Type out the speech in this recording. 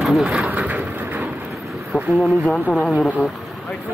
ये तो नहीं जानते रहे मेरे को।